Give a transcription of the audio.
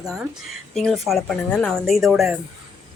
தான். நீங்களும் ஃபாலோ பண்ணுங்கள். நான் வந்து இதோட.